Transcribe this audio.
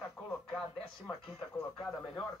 Colocada, 15ª colocada, melhor.